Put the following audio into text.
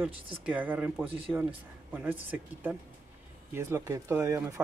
El chiste es que agarren posiciones. Bueno, estos se quitan y es lo que todavía me falta.